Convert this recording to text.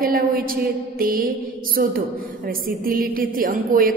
હોય છે તે શોધો. હવે સીધી લીટીથી અંકો.